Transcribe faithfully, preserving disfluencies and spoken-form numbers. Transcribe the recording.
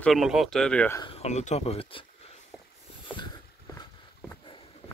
Thermal hot area on the top of it.